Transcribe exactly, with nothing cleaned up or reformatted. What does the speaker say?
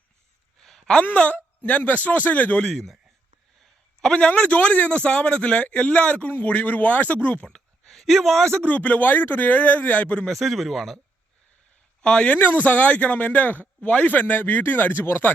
അന്ന് ഞാൻ western Australia ജോലി ചെയ്യുന്നത്. അപ്പം ഞങ്ങൾ ജോലി ചെയ്യുന്ന സ്ഥാപനത്തിലെ എല്ലാവർക്കും കൂടി ഒരു വാട്സപ്പ് ഗ്രൂപ്പുണ്ട്. ഈ വാട്സപ്പ് ഗ്രൂപ്പിൽ വൈകിട്ടൊരു ഏഴേഴര ആയപ്പോൾ ഒരു മെസ്സേജ് വരുവാണ്, ആ എന്നെ ഒന്ന് സഹായിക്കണം, എന്റെ വൈഫ് എന്നെ വീട്ടിൽ നിന്ന് അടിച്ച് പുറത്താക്കി.